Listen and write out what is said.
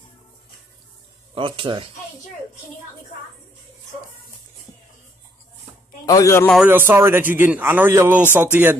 Okay. Hey, Drew, can you help me cross? Sure. Oh yeah, Mario, sorry that you getting... I know you're a little salty at